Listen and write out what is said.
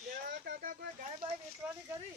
કાકા, કોઈ ગાય બાય વેચવાની ખરી?